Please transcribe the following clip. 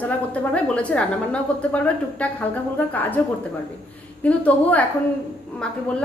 করতে পারবে, বলেছে রান্নাবান্নাও করতে পারবে, টুকটাক হালকা ফুলকা কাজও করতে পারবে। কিন্তু তবুও এখন মাকে বললাম।